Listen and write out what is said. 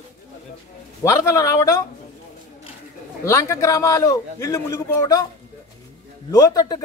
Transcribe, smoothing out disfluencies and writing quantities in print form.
వరదలు రావడం, లంక గ్రామాలు ఇళ్లు మునిగిపోవడం, లోతట్టు.